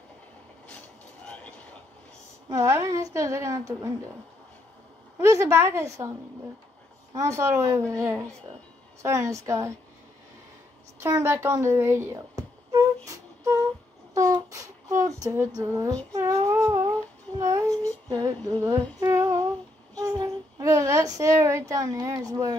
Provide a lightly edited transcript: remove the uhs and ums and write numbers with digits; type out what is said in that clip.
Oh, I mean, this guy's looking out the window. Look at the back I saw me, but I was all the way over there, so sorry, this guy. Let's turn back on the radio. Okay, that stair right down there is where.